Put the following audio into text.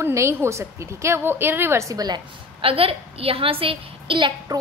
नहीं हो सकती, ठीक है, वो इरिवर्सिबल है। अगर यहाँ से इलेक्ट्रॉन।